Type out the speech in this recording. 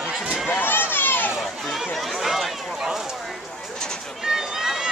You can be down. But you can't be.